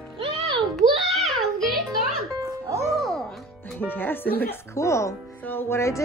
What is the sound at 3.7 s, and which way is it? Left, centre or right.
Speech, left.